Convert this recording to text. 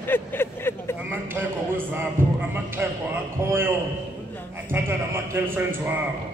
Amaxhego kuZAPU, amaxhego akhoyo athatha nama-girlfriends wabo.